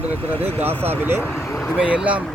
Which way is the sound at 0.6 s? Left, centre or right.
Right.